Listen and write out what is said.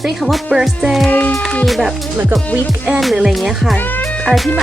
มีคำว่า birthday มีแบบเหมือนกับ weekend หรืออะไรเงี้ยค่ะ อะไรที่มัน